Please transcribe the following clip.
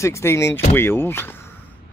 16-inch wheels.